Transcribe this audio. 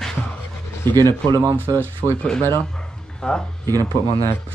You're going to pull them on first before you put the bed on? Huh? You're going to put them on there.